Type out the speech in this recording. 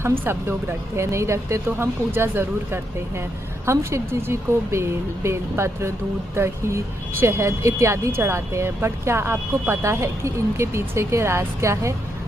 हम सब लोग रखते हैं, नहीं रखते तो हम पूजा ज़रूर करते हैं। हम शिव जी को बेलपत्र, दूध, दही, शहद इत्यादि चढ़ाते हैं। बट क्या आपको पता है कि इनके पीछे के राज क्या है?